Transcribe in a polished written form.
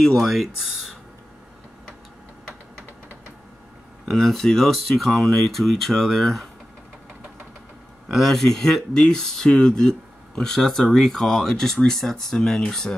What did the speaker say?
Lights. And then see those two combinate to each other. And then if you hit these two, which that's a recall, it just resets the menu set.